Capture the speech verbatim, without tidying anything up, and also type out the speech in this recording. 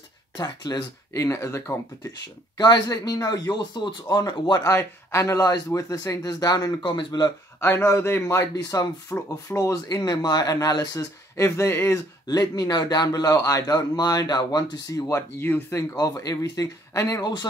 Tacklers in the competition. Guys, let me know your thoughts on what I analyzed with the centers down in the comments below. I know there might be some flaws in my analysis. If there is, let me know down below. I don't mind. I want to see what you think of everything. And then also